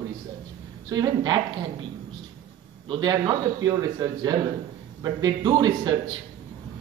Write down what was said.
Research. So even that can be used. Though they are not a pure research journal, but they do research.